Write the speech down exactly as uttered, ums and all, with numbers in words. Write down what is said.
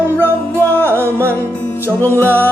มรับว่ามันจบลงแล้